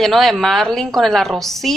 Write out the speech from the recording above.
Lleno de marlin con el arrocito.